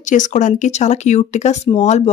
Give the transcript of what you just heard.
చేసుకోవడానికి చాలా క్యూట్ గా స్మాల్.